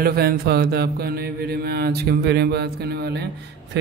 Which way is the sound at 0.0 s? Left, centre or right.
Right.